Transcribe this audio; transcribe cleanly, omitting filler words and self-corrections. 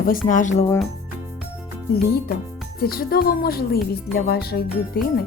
Виснажливою. Літо – це чудова можливість для вашої дитини.